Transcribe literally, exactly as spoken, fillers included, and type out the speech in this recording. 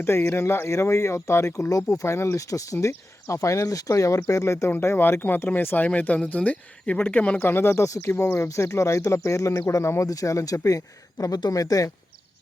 అయితే ఈ నెల ఇరవై తారీఖు లోపు ఫైనల్ లిస్ట్ వస్తుంది. ఆ ఫైనల్ లిస్ట్లో ఎవరి పేర్లు అయితే ఉంటాయో వారికి మాత్రమే సాయం అయితే అందుతుంది. ఇప్పటికే మనకు అన్నదాత సుఖీభవ వెబ్సైట్లో రైతుల పేర్లన్నీ కూడా నమోదు చేయాలని చెప్పి ప్రభుత్వం అయితే.